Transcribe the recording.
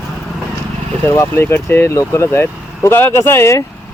हे सर्व आपल्या इकडचे लोकलच आहेत. तो काका, कसा आहे?